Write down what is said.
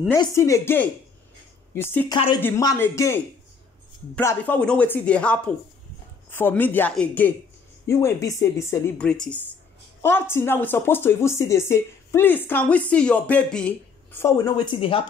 Next thing again, you still carry the man again. Bra, before we know wetin dey happen for media again, you wey be say be celebrities. Up till now, we supposed to even see, dey say, "Please, can we see your baby?" Before we know wetin dey happen.